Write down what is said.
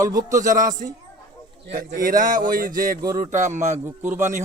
দলভুক্ত যারা আছি, এরা ওই যে গরুটা কুরবানি।